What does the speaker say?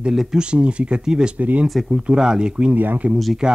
Delle più significative esperienze culturali e quindi anche musicali.